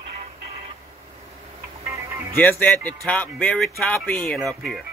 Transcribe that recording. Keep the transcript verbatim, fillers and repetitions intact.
Just at the top, very top end up here.